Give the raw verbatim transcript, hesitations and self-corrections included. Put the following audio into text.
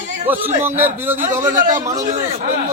পশ্চিমবঙ্গের বিরোধী দলনেতা মাননীয় শুভেন্দু।